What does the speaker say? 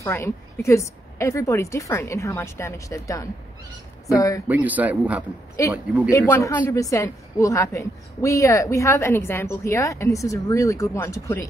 Frame, because everybody's different in how much damage they've done. So we can just say it will happen. Like, you will get it 100% will happen. We have an example here, and this is a really good one to put it